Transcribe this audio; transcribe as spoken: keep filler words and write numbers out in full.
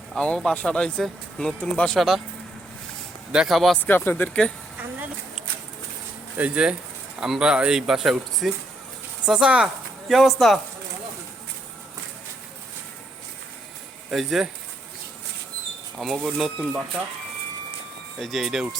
আমার বাসাটা হইছে নতুন বাসাটা দেখাবো আজকে আপনাদেরকে। এই যে আমরা এই বাসায় উঠছি। চাচা কি অবস্থা? এই যে আমাদের নতুন বাসা, এই যে এইটা উঠছি।